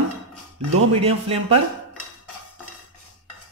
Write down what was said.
लो medium flame पर।